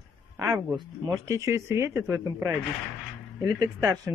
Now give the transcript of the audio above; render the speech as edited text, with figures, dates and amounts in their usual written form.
Август, может, тебе что и светит в этом прайде? Или ты к старшим?